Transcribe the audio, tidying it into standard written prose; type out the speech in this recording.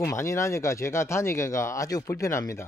많이 나니까 제가 다니기가 아주 불편합니다.